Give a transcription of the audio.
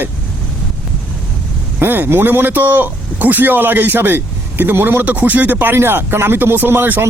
হ্যাঁ, মনে মনে তো খুশি হওয়া লাগে হিসাবে, কিন্তু মনে মনে তো খুশি হইতে পারি না, কারণ আমি তো মুসলমানের সন্তান।